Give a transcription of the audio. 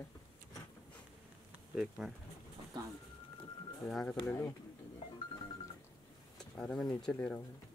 एक मिनट, यहाँ का तो ले लो। अरे मैं नीचे ले रहा हूँ।